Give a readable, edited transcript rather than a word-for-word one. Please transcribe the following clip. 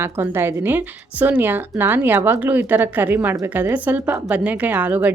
ಹಾಕ್ಕೊತಾ ಇದ್ದೀನಿ. ಸೊ ನಾನು ಯಾವಾಗಲೂ ಈ ಥರ ಕರಿ ಮಾಡಬೇಕಾದ್ರೆ ಸ್ವಲ್ಪ ಬದನೆಕಾಯಿ ಆಲೂಗಡ್ಡೆ.